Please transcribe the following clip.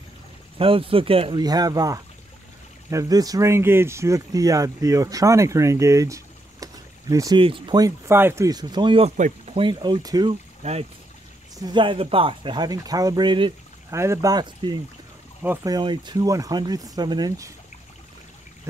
Now let's look at, we have this rain gauge. You look at the electronic rain gauge, you see it's 0.53, so it's only off by 0.02. This is out of the box. I haven't calibrated it. Out of the box being off by only 2/100ths of an inch.